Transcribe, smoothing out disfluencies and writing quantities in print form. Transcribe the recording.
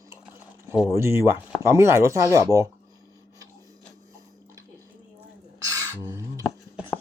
โหดีว่ะเรามีหลายรสชาติด้วยเหรอโบ